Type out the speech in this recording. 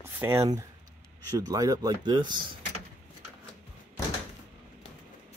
Fan should light up like this.